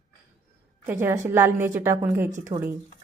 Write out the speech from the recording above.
त्याच्यावर अशी लाल मिरची टाकून घ्यायची थोडी.